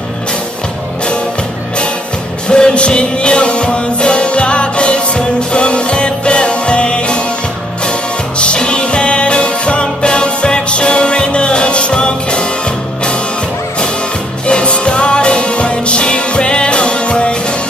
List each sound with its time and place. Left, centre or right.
2.4 s music: left
8.4 s music: left
14.4 s music: left